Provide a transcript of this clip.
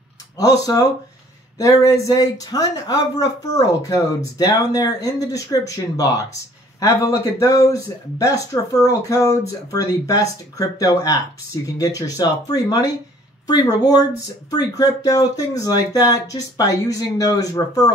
Also, there is a ton of referral codes down there in the description box. Have a look at those best referral codes for the best crypto apps. You can get yourself free money, free rewards, free crypto, things like that, just by using those referral